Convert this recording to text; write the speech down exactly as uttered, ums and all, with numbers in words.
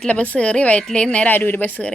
Bus കയറി, വൈറ്റിലയിൽ നേരെ Aroor bus കയറി.